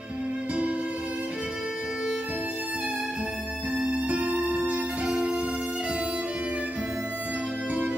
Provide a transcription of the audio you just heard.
(no speech)